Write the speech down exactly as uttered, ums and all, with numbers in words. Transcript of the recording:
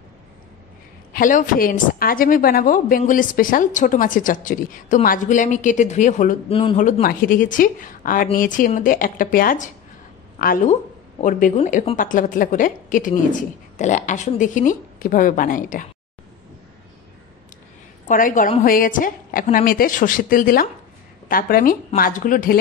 Hello friends, আজ আমি বানাবো বেঙ্গলি স্পেশাল ছোটো মাছের চচ্চড়ি। তো মাছগুলো আমি কেটে ধুয়ে হলুদ নুন হলুদ মাখিয়ে রেখেছি, আর নিয়েছি এর মধ্যে একটা পেঁয়াজ, আলু ওর বেগুন এরকম পাতলা পাতলা করে কেটে নিয়েছি। তাহলে আসুন দেখিনি কীভাবে বানাই এটা। কড়াই গরম হয়ে গেছে, এখন আমি এতে সর্ষের তেল দিলাম। তারপরে আমি মাছগুলো ঢেলে।